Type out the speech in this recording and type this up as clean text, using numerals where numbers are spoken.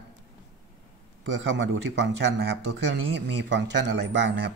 เพื่อเข้ามาดูที่ฟังก์ชันนะครับ ตัวเครื่องนี้มีฟังก์ชันอะไรบ้างนะครับ